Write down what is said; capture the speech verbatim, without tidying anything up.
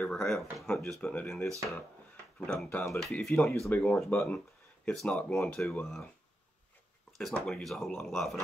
Ever have, just putting it in this uh, from time to time. But if you, if you don't use the big orange button, it's not going to uh, it's not going to use a whole lot of life at